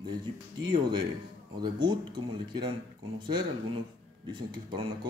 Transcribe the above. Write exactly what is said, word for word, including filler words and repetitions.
De G P T o de, o de boot, como le quieran conocer. Algunos dicen que es para una cosa.